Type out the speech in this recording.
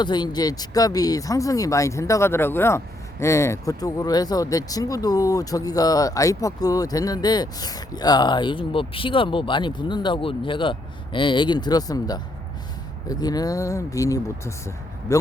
이제 집값이 상승이 많이 된다고 하더라고요. 예, 그쪽으로 해서 내 친구도 저기가 아이파크 됐는데, 야, 요즘 뭐 피가 뭐 많이 붙는다고 제가 얘긴 들었습니다. 여기는 미니모터스.